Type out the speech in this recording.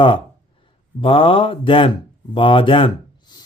Badem, badem.